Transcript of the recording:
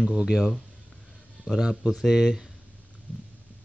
हो गया हो और आप उसे।